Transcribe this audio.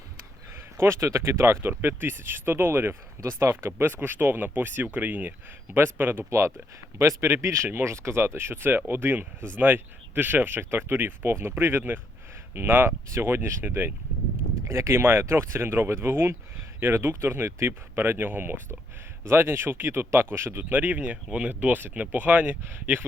Коштує такий трактор 5100 доларів, доставка безкоштовна по всій Україні, без передоплати. Без перебільшень можу сказати, що це один з найдешевших тракторів повнопривідних на сьогоднішній день, який має трьохциліндровий двигун і редукторний тип переднього мосту. Задні чулки тут також ідуть на рівні, вони досить непогані. Їх